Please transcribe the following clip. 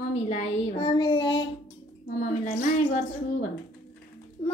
मम्मीलाई। म मम्मीलाई माया गर्छु भन्नु।